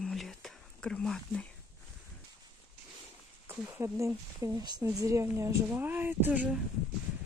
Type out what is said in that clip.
Амулет громадный. К выходным, конечно, деревня оживает уже.